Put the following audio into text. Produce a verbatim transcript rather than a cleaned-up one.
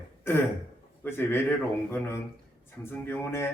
어제 외래로 온 거는 삼성병원에.